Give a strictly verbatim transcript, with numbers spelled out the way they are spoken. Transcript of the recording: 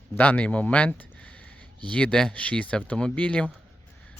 В даний момент їде шість автомобілів.